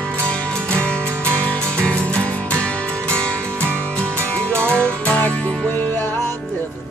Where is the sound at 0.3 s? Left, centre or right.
Left.